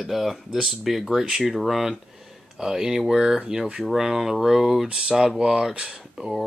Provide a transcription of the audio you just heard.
This would be a great shoe to run anywhere, you know, if you're running on the roads, sidewalks, or